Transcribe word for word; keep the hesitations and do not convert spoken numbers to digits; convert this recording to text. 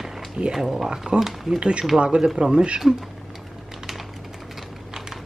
I evo ovako, i to ću blago da promešam.